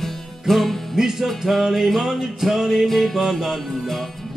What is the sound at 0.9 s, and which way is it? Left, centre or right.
Music, centre.